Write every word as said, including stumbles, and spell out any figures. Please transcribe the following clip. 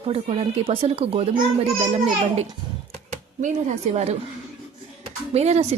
కాపాడుకోవడానికి పశువులకు గోధుమలు మరియు బెల్లం ఇవ్వండి. మీనరాశి వారు. మీనరాశి.